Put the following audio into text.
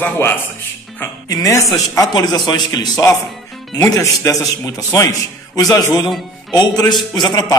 Arruaças. E nessas atualizações que eles sofrem, muitas dessas mutações os ajudam, outras os atrapalham.